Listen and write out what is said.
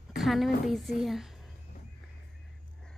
खाने में बिजी है।